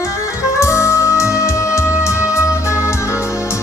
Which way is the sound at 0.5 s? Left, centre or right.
Left.